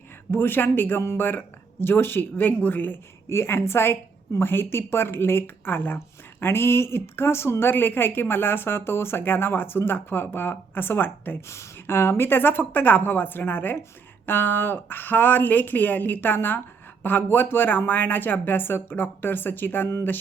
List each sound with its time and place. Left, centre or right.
0.3 s a woman's voice: left
11.4 s a woman's voice: left